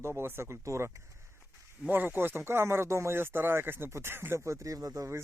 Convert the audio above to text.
Подобалася культура. Може, у когось там камера вдома є стара, якась не потрібна, то ви.